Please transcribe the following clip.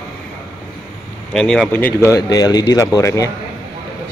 Nah, ini lampunya juga LED, lampu remnya.